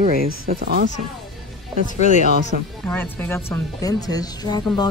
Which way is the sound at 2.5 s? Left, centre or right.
Right.